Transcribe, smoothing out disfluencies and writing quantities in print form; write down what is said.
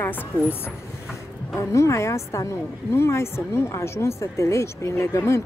A spus: Numai asta nu, numai să nu ajungi să te legi prin legământ.